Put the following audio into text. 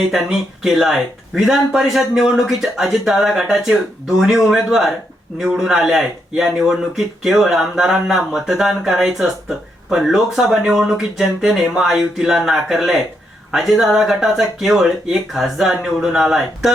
त्यांनी केलं आहे. विधान परिषद निवडणुकीत अजितदादा गटाचे दोन्ही उमेदवार निवडून आले आहेत. या निवडणुकीत केवळ आमदारांना मतदान करायचं असतं, पण लोकसभा निवडणुकीत जनतेने महायुतीला नाकारले आहेत. अजितदादा गटाचा केवळ एक खासदार निवडून आला आहे. तर.